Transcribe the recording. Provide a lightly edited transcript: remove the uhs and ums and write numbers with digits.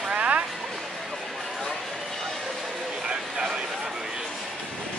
Rack. I don't even know who he is.